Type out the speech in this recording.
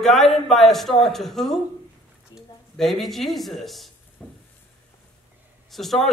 Guided by a star to who? Jesus. Baby Jesus. So stars